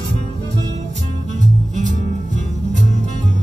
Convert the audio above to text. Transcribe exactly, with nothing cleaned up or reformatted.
(no speech)